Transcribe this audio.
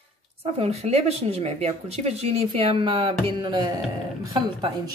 صافي ونخليها باش نجمع بها كلشي باش تجيني فيها ما بين مخلطه ان.